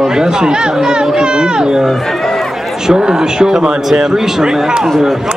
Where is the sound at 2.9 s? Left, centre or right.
Right.